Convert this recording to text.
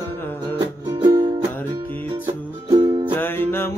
আর কিছু চাই না।